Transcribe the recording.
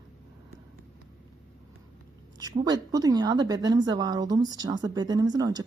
Çünkü bu dünyada bedenimize var olduğumuz için aslında bedenimizin önce